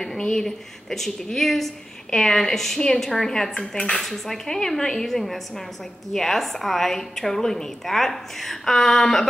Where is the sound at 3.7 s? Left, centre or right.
Left.